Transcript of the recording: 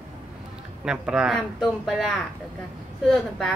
น้ำปลา น้ำต้มปลาร้า แล้วก็ชูรสน้ำปลา